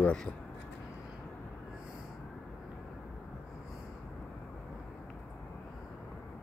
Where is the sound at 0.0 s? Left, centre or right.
Centre.